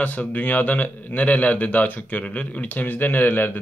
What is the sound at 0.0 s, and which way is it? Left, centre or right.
A man's voice, left.